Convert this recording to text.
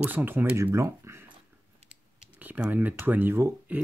Au centre, on met du blanc, qui permet de mettre tout à niveau. Et